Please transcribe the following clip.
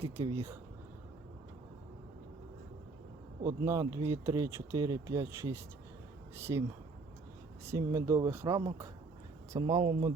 Скільки їх? Одна, дві, три, чотири, п'ять, шість, сім. Сім медових рамок. Це мало.